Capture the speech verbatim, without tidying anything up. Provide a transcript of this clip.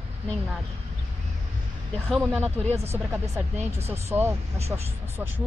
nem nada. Derramo minha natureza sobre a cabeça ardente, o seu sol, a sua, a sua chuva.